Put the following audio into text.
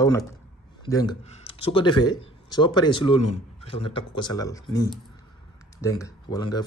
Nag dégg nga, su ko defee soo paree si loolu noonu, fexeel nga takk ko sa lal nii, dégg nga, wala nga.